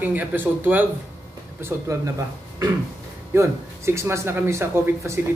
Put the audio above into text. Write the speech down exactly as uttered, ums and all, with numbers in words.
Episode twelve. Episode twelve na ba? Yun, six months na kami sa COVID facility.